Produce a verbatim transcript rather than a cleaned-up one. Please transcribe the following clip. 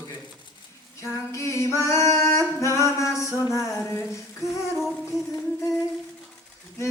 향기만 남아서 나를 괴롭히는데.